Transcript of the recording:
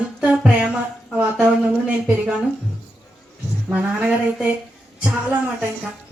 అంత ప్రేమ వాతావరణంలో నేను పెరిగాను. మా నాన్నగారు అయితే చాలా మాట ఇంకా.